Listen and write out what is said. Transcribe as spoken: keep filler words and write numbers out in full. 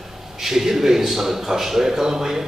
Şehir ve insanı karşıda yakalamayı,